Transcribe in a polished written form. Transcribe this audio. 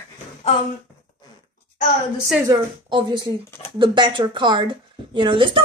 The Scizor, obviously the better card. You know, this.